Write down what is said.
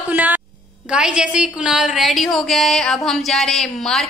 Kunal guys जैसे ही Kunal ready हो गया है, अब हम जा रहे हैं मार्केट।